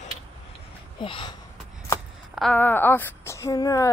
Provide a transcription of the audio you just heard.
Yeah. Off camera,